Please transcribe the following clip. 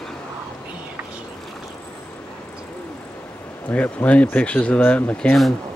I got plenty of pictures of that in the Canon.